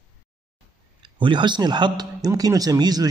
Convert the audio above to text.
ولحسن الحظ يمكن تمييز.